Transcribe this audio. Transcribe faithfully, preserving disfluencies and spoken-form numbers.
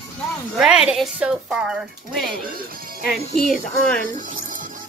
Red is so far winning, and he is on.